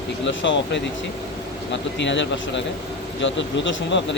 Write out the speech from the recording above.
এগুলো সব অফারে দিচ্ছি মাত্র 3500 টাকায়। যত দ্রুত সম্ভব আপনারা।